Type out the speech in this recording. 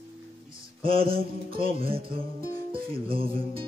I spadam kometą chwilowym.